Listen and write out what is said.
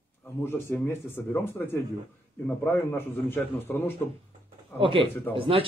А мы уже все вместе соберем стратегию и направим нашу замечательную страну, чтобы она процветала. Значит.